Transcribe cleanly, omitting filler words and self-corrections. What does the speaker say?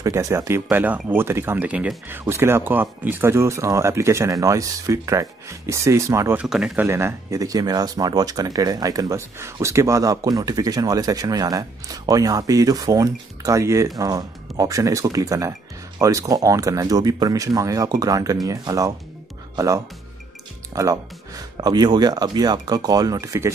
पे कैसे आती है, पहला वो तरीका हम देखेंगे। उसके लिए आपको इसका जो एप्लीकेशन है noise fit track, इससे इस स्मार्ट वॉच को कनेक्ट कर लेना है। ये देखिए मेरा smart watch connected है, आइकन बस। उसके बाद आपको नोटिफिकेशन वाले सेक्शन में जाना है और यहाँ पे ये जो फ़ोन का ये ऑप्शन है इसको क्लिक करना है और इसको ऑन करना है। जो भी परमिशन मांगेगा आपको ग्रांट करनी है, allow allow allow. अब ये हो गया। अब ये आपका कॉल नोटिफिकेशन।